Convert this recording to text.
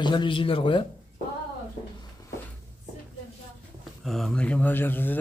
Жалюзилер ғой, ә? Мінекей, мына жерде.